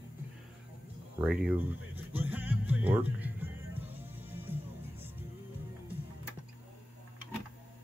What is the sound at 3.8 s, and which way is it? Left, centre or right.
Music, centre.